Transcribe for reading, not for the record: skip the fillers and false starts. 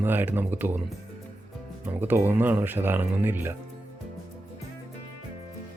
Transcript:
നമുക്ക് തോന്നും. നമുക്ക് തോന്നുന്നതാണ്, പക്ഷെ അത് അനങ്ങുന്നില്ല.